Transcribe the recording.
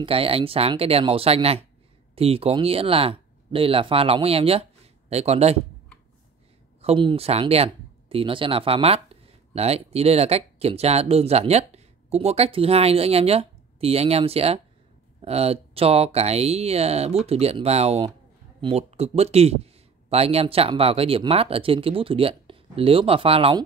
Cái ánh sáng cái đèn màu xanh này thì có nghĩa là đây là pha nóng anh em nhé. Đấy, còn đây không sáng đèn thì nó sẽ là pha mát. Đấy, thì đây là cách kiểm tra đơn giản nhất. Cũng có cách thứ hai nữa anh em nhé. Thì anh em sẽ cho cái bút thử điện vào một cực bất kỳ và anh em chạm vào cái điểm mát ở trên cái bút thử điện. Nếu mà pha nóng.